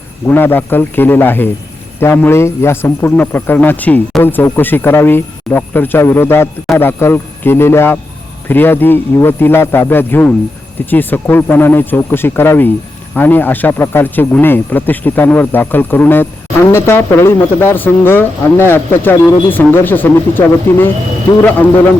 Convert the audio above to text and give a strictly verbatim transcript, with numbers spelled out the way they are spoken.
गुन्हा दाखल केलेला आहे. त्यामुळे या संपूर्ण प्रकरणाची खोल चौकशी करावी. डॉक्टरच्या विरोधात गुन्हा दाखल केलेल्या फिर्यादी युवतीला ताब्यात घेऊन तिची सखोलपणाने चौकशी करावी आणि अशा प्रकारचे गुन्हे प्रतिष्ठितांवर दाखल करू नयेत, अन्यथा परळी मतदारसंघ अन्याय अत्याचार विरोधी संघर्ष समितीच्या वतीने तीव्र आंदोलन.